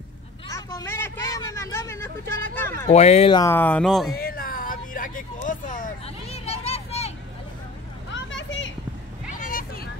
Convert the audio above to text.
A comer aquello me mandó, me no escuchó la cámara. Huela, no. Huela, mira qué cosas. Aquí, regresen. Vamos, Bessie. Bessie.